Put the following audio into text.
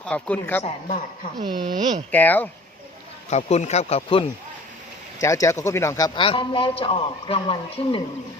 ขอบคุณครับ 100,000 บาทค่ะ แก้ว ขอบคุณครับ ขอบคุณ แจ๋วแจ๋วขอบคุณพี่น้องครับอ่ะ พร้อมแล้วจะออกรางวัลที่หนึ่ง